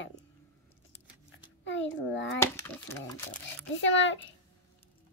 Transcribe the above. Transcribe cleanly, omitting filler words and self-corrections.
I like this mantle. This is my.